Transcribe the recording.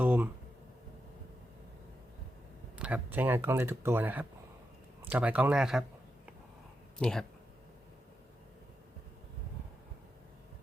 ซูม ครับใช้งานกล้องได้ทุกตัวนะครับ ต่อไปกล้องหน้าครับ นี่ครับ